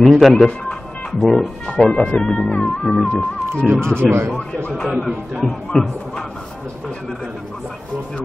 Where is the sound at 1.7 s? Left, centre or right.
Centre.